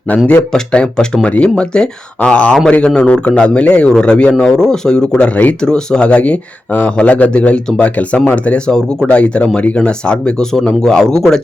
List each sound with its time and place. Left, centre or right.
0.5 s a man's voice: centre